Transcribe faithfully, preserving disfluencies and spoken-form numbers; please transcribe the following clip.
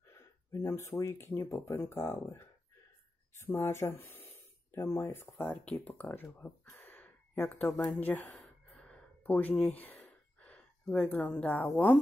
By nam słoiki nie popękały. Smażę te moje skwarki i pokażę wam, jak to będzie później wyglądało.